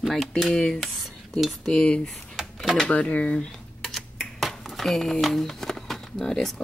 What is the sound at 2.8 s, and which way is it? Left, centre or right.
Speech, left.